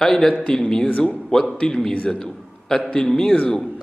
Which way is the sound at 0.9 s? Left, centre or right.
Left.